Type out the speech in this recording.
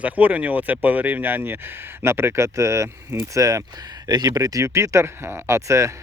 Захворювання. Оце по порівнянні, наприклад, це гібрид Юпітер, а це.